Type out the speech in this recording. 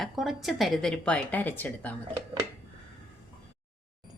കുറച്ച് തരിതരിപ്പായിട്ട് അരച്ചെടുത്താൽ മതി.